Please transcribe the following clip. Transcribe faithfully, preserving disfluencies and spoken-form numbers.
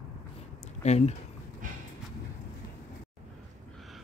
And.